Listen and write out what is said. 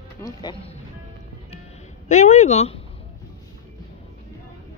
Okay. Leah, where you going?